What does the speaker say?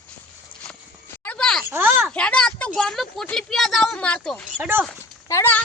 હા, હેડો, આજ તો ગામમાં પોટલી પીવા જાવ મારતો. હેડો. હેડો.